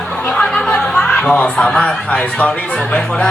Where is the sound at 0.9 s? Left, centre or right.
Centre.